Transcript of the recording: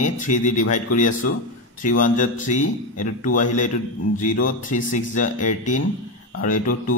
3 দি divide কৰি আছোঁ। 3 1 জা 3, এইটো 2 আহিলে এইটো 0, 3 6 জা 18 আৰু এইটো 2।